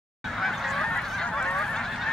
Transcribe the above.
(no speech)